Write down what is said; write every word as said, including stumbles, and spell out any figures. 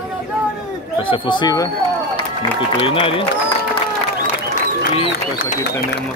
Pues efusiva, multitudinaria. Y pues aquí tenemos.